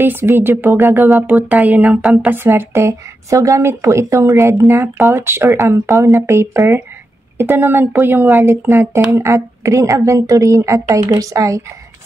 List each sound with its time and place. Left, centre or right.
0.0 s a woman's voice: right
1.2 s speech: right
2.2 s a woman's voice: right
9.3 s a woman's voice: right